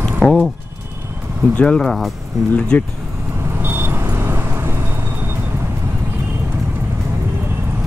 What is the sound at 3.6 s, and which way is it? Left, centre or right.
Vehicle, right.